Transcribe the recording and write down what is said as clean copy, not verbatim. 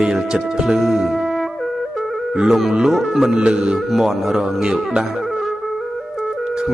លចិត្តភ្លឺ លងលក់មិនលឺមន់រងាវដាស់។